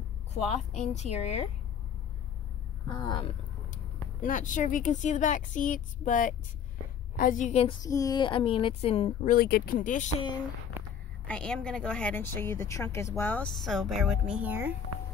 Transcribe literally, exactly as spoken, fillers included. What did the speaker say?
Cloth interior. Um, not sure if you can see the back seats, but as you can see, I mean, it's in really good condition. I am gonna go ahead and show you the trunk as well, so bear with me here.